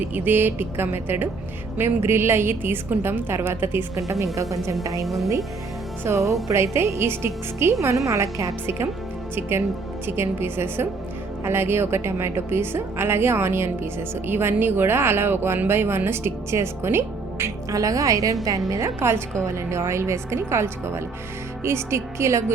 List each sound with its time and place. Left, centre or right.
0.0 s a woman's voice: right
3.9 s a woman's voice: right
5.0 s a woman's voice: centre
6.1 s a woman's voice: right
9.3 s a woman's voice: right
17.7 s a woman's voice: right
18.7 s a woman's voice: right